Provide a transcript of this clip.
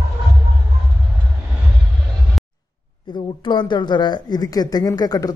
ಇದು ಹುಟ್ಲು ಅಂತ ಹೇಳ್ತಾರೆ. ಇದಕ್ಕೆ ತೆಂಗಿನಕಾಯಿ ಕಟ್ಟಿರ್ತಾರೆ.